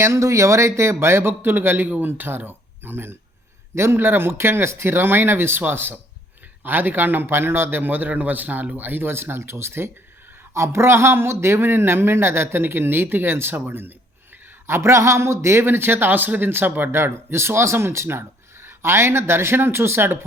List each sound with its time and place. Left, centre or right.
0.0 s speech: right
14.7 s speech: right